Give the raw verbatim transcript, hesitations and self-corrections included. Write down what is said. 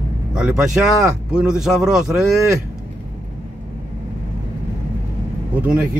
Αλιπασιά, πού είναι ο θησαυρός ρε; Πού τον έχει;